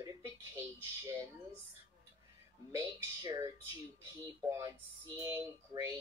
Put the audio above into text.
Notifications. Make sure to keep on seeing great.